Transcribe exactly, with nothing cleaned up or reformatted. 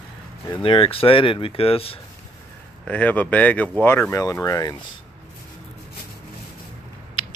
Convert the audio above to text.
And they're excited because I have a bag of watermelon rinds.